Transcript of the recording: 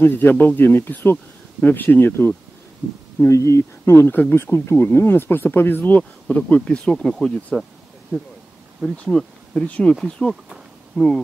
Смотрите, обалденный песок, вообще нету, ну, он как бы скульптурный. Ну, у нас просто повезло, вот такой песок находится, речной песок, ну,